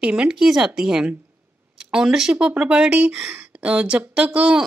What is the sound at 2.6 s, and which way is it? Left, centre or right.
Speech, right.